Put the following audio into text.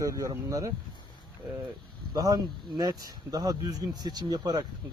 Söylüyorum bunları. Daha net, daha düzgün seçim yaparak.